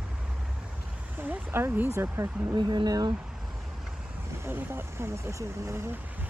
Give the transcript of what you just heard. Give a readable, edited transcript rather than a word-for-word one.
I guess RVs are parking over here now. I thought Thomas said she was over here.